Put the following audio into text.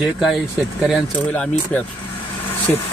जे काही शेतकऱ्यांचं होईल, आम्ही.